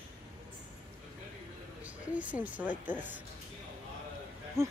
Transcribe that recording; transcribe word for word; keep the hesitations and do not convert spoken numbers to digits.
She seems to like this.